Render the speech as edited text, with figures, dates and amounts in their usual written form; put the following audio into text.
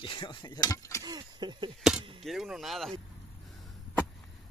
No quiere uno nada.